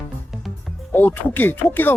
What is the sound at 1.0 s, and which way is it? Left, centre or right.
Speech, left.